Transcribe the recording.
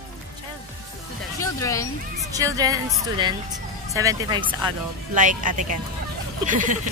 Children. Children and student, 75 sa adult, like Ate Ken.